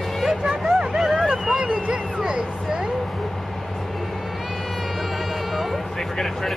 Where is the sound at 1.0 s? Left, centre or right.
Centre.